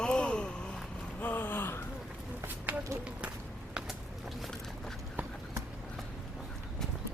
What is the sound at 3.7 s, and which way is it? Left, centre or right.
Vehicle, centre.